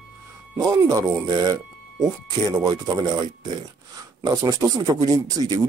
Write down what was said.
なんだろうね。OK の場合とダメな場合って。なんかその一つの曲について売